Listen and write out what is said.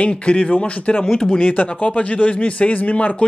É incrível, uma chuteira muito bonita. Na Copa de 2006 me marcou